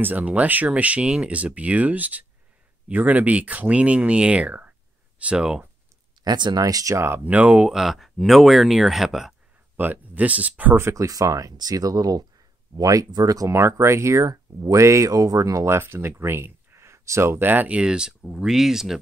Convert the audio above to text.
Unless your machine is abused, you're going to be cleaning the air. So that's a nice job. No, nowhere near HEPA, but this is perfectly fine. See the little white vertical mark right here? Way over to the left in the green. So that is reasonably.